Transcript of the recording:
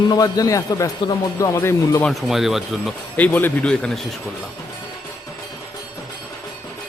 ধন্যবাদ জানিয়ে এত ব্যস্ততার মধ্যে আমাদের এই মূল্যবান সময় দেওয়ার জন্য। এই বলে ভিডিও এখানে শেষ করলাম।